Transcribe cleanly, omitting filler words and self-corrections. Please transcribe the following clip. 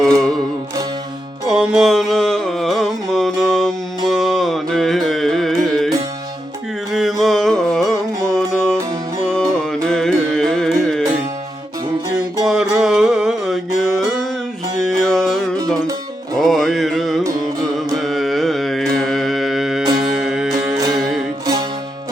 Aman aman aman ey, gülüm aman aman ey. Bugün kara gözlü yardan ayrıldım ey.